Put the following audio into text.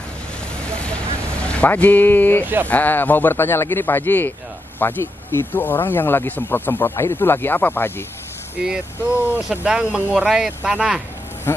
Pak Haji, siap. Mau bertanya lagi nih Pak Haji. Ya. Pak Haji, itu orang yang lagi semprot-semprot air itu lagi apa Pak Haji? Itu sedang mengurai tanah.